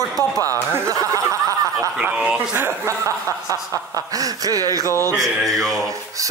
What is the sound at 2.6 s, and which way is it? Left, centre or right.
Speech, right.